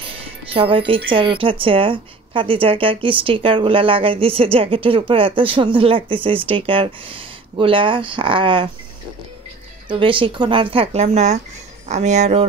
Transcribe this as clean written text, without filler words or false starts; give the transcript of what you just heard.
সবাই পিকচার উঠাচ্ছে। খাদিজাকে আর কি স্টিকারগুলা লাগাই দিছে জ্যাকেটের উপর, এত সুন্দর লাগতেছে স্টিকারগুলা। আর তো বেশিক্ষণ আর থাকলাম না, আমি আর ওর।